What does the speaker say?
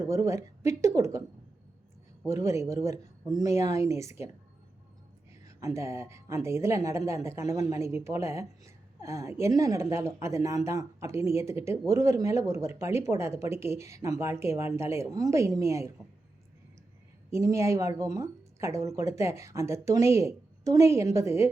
ஒருவர் விட்டு கொடுக்கணும். ஒருவரை ஒருவர் உண்மையாய் நேசிக்கணும். அந்த அந்த இதில் நடந்த அந்த கணவன் மனைவி போல் என்ன நடந்தாலும் அது நான் தான் அப்படின்னு ஏற்றுக்கிட்டு ஒருவர் மேலே ஒருவர் பழி போடாதபடிக்கு நம் வாழ்க்கையை வாழ்ந்தாலே ரொம்ப இனிமையாக இருக்கும். இனிமையாய் வாழ்வோமா? கடவுள் கொடுத்த அந்த துணையை, துணை என்பது.